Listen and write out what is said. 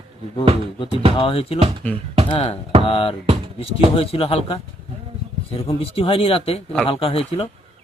গতিতে হাওয়া হয়েছিল। হ্যাঁ, আর বৃষ্টিও হয়েছিল হালকা, সেরকম বৃষ্টি হয়নি রাতে, কিন্তু হালকা হয়েছিল।